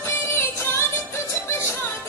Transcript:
मेरी जान तुझ पे शाद।